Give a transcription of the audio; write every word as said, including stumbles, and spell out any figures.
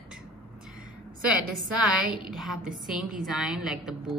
So at the side, it have the same design like the bowl.